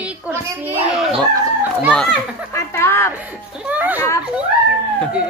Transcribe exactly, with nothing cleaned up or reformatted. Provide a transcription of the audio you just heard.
Kursi. Mau, mau Atap. Atap.